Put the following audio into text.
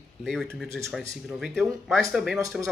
Lei 8.245 de 91, mas também nós temos a